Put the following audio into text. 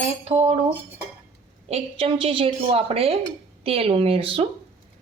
થોડું 1 ચમચી જેટલું આપણે તેલ ઉમેરશું.